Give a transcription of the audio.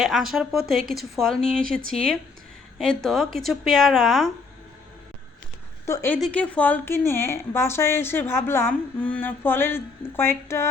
আসার পথে কিছু ফল নিয়ে এসেছি, এই তো কিছু পেয়ারা। তো এদিকে ফল কিনে বাসায় এসে ভাবলাম ফলের কয়েকটা।